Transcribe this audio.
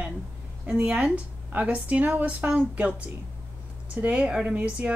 In the end, Agostino was found guilty. Today, Artemisia